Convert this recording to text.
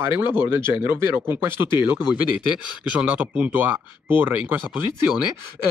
Un lavoro del genere, ovvero con questo telo che voi vedete, che sono andato appunto a porre in questa posizione,